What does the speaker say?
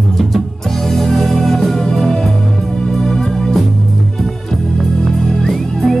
(no speech)